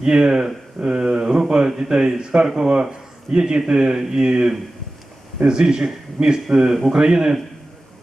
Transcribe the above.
Є група дітей з Харкова, є діти і з інших міст України.